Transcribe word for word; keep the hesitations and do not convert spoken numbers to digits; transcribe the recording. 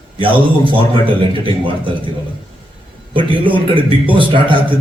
ಯಾವುದೋ ಒಂದು ಫಾರ್ಮ್ಯಾಟ್ ಅಲ್ಲಿ ಎಂಟರ್ಟೈನ್ ಮಾಡ್ತಾ ಇರ್ತೀವಲ್ಲ, ಬಟ್ ಎಲ್ಲೋ ಒಂದ್ ಕಡೆ big boss start ಆಗ್ತಿದ್ದ.